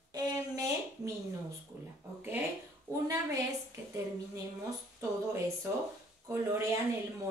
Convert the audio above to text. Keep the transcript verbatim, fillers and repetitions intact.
M minúscula, ¿ok? Una vez que terminemos todo eso, colorean el